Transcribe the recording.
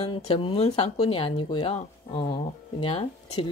전문 상꾼이 아니고요. 그냥.